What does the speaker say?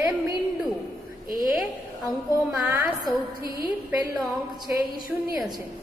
મીંડું. એ અંકોમાં સૌથી પહેલો અંક છે એ શૂન્ય છે.